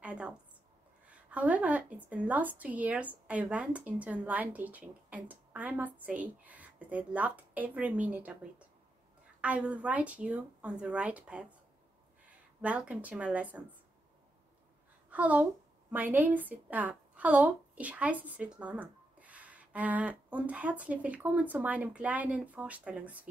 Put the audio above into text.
Adults. However, it's been last 2 years I went into online teaching and I must say that I loved every minute of it. I will write you on the right path. Welcome to my lessons. Hello, my name is Hallo, ich heiße Svetlana und herzlich willkommen zu meinem kleinen Vorstellungsvideo.